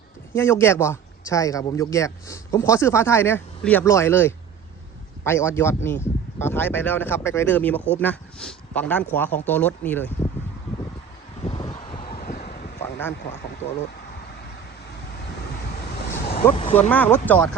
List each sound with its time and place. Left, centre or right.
0.3 s speech: centre
11.4 s vehicle: left
16.2 s vehicle: centre
16.9 s speech: centre